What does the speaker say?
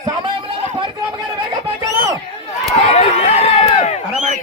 సమయంలో పరిశ్రమ గారు వేగం పెంచాలి. అరే మరి.